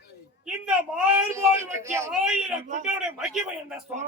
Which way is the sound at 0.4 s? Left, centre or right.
Centre.